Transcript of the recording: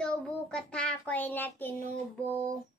Lobo katha koina kinobo.